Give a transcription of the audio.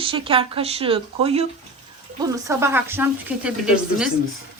Şeker kaşığı koyup bunu sabah akşam tüketebilirsiniz. Tüketebilirsiniz.